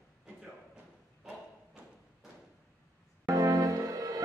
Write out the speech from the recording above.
Detail. Halt.